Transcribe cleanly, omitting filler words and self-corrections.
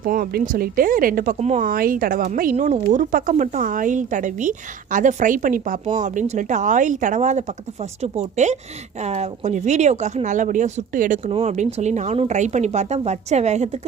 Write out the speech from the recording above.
அப்படின்னு சொல்லிட்டு ரெண்டு பக்கமும் ஆயில் தடவாமல் இன்னொன்று ஒரு பக்கம் மட்டும் ஆயில் தடவி அதை ஃப்ரை பண்ணி பார்ப்போம் அப்படின்னு சொல்லிட்டு ஆயில் தடவாத பக்கத்தை ஃபஸ்ட்டு போட்டு கொஞ்சம் வீடியோவுக்காக நல்லபடியாக சுட்டு எடுக்கணும் அப்படின்னு சொல்லி நானும் ட்ரை பண்ணி பார்த்தேன். வச்ச வேகத்துக்கு.